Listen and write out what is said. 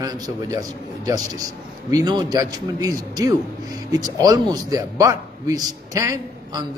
Triumphs over justice. We know judgment is due. It's almost there. But we stand on